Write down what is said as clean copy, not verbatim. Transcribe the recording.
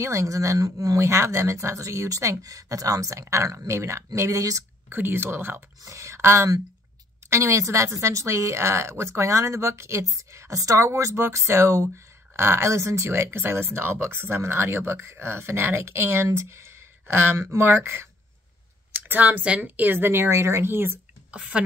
Feelings, and then when we have them, it's not such a huge thing. That's all I'm saying. I don't know. Maybe not. Maybe they just could use a little help. Anyway, so that's essentially what's going on in the book. It's a Star Wars book, so I listened to it because I listen to all books because I'm an audiobook fanatic. And Marc Thompson is the narrator, and he's phenomenal.